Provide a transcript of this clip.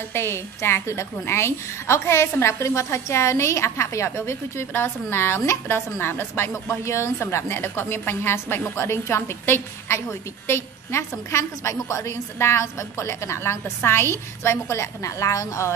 ទេចាគឺដល់ខ្លួនឯង។ OK សម្រាប់ cream water gel នេះអត្ថប្រយោជន៍របស់វាគឺជួយផ្ដល់សំណើមណាផ្ដល់សំណើមដល់ស្បែកមុខរបស់យើងសម្រាប់អ្នកដែលគាត់មានបញ្ហាស្បែកមុខគាត់រាងជាំតិចតិចអាចហុយតិចតិចណាសំខាន់គឺស្បែកមុខគាត់រាងស្ដើងស្បែកមុខគាត់លក្ខណៈឡើងសរសៃស្បែកមុខគាត់លក្ខណៈឡើង។